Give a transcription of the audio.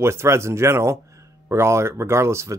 With threads in general, regardless if